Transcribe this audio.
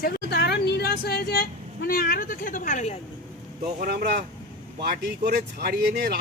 সেগুলো তো আরো নিরস হয়ে যায়, মানে আরো তো খেতে ভালো লাগবে। তখন আমরা বাটি করে ছাড়িয়ে নিয়ে।